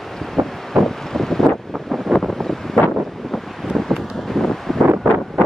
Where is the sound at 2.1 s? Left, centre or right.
Centre.